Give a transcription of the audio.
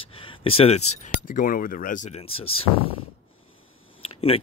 They said it's going over the residences. You know,